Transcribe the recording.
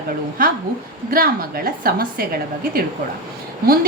ಹಾಗೂ ಗ್ರಾಮಗಳ ಸಮಸ್ಯೆಗಳ ಬಗ್ಗೆ ತಿಳ್ಕೊಳ್ಳೋಣ. ಮುಂದೆ.